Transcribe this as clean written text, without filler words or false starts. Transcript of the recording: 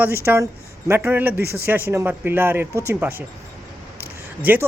Bus stand, metro রেলের 286 নম্বর পিলারের পশ্চিম পাশে। যেহেতু